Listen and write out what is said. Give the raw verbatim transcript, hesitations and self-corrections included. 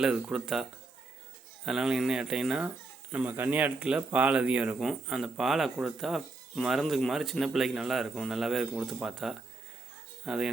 நல்லது கொடுத்தா. அதனால் என்ன கேட்டிங்கன்னா, நம்ம கன்னியாட்டில் பால் அதிகம் இருக்கும். அந்த பாலை கொடுத்தா மருந்துக்கு மாதிரி சின்ன பிள்ளைக்கு நல்லா இருக்கும், நல்லாவே இருக்கும் கொடுத்து பார்த்தா. அது.